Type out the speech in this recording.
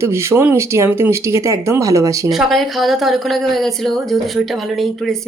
তো ভীষণ মিষ্টি, আমি তো মিষ্টি খেতে একদম ভালোবাসি না। সকালের খাওয়া দাওয়া তো অনেকক্ষণ আগে হয়ে গেছিলো, যেহেতু শরীরটা ভালো নেই একটু রেস্ট।